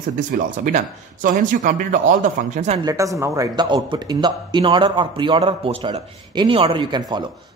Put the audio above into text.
So this will also be done. So hence you completed all the functions, and let us now write the output in order or pre-order or post-order. Any order you can follow.